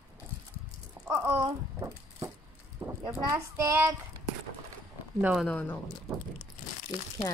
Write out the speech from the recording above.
Uh-oh. Your plastic. No, no, no, no. You can.